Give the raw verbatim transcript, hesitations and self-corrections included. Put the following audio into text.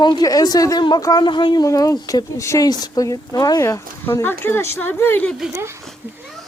Sanki en sevdiğim makarna hangi makarna? Kep- Şey spagetti var ya. Hani Arkadaşlar böyle bir de.